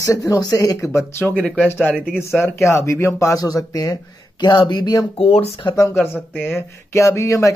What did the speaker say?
से दिनों से एक बच्चों की रिक्वेस्ट आ रही थी कि सर क्या अभी भी हम पास हो सकते हैं, क्या अभी भी हम कोर्स खत्म कर सकते हैं, क्या अभी भी हम।